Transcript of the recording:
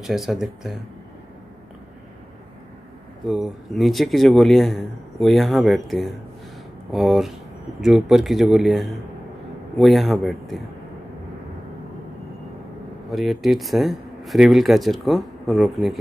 कुछ ऐसा दिखता है। तो नीचे की जो गोलियां हैं वो यहाँ बैठती हैं और जो ऊपर की जो गोलियां हैं वो यहाँ बैठती हैं। और ये टिप्स हैं फ्रीव्हील कैचर को रोकने के।